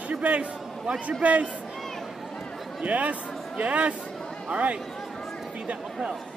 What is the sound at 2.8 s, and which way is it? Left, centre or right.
Speech, right.